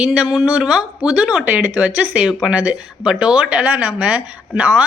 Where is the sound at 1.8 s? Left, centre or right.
Right.